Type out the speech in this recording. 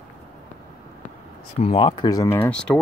Some lockers in there,